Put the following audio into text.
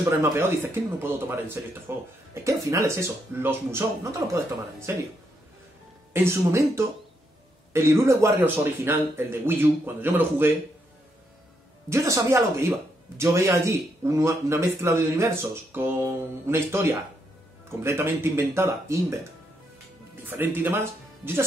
Por el mapeado dices que no me puedo tomar en serio este juego. Es que al final es eso, los Musou no te lo puedes tomar en serio. En su momento, el Hyrule Warriors original, el de Wii U, cuando yo me lo jugué, yo ya sabía a lo que iba. Yo veía allí una mezcla de universos con una historia completamente inventada, diferente y demás. Yo ya